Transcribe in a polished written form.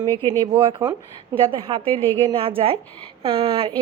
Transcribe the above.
মেখে নেব এখন, যাতে হাতে লেগে না যায়। আর।